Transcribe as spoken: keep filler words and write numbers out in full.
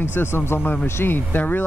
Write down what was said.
systems on my machine. Then I realized